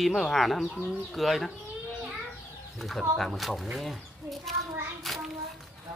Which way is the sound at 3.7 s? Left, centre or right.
Centre.